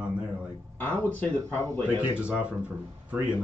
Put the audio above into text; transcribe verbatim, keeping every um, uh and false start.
On there, like I would say that probably has, they can't just offer them for free and.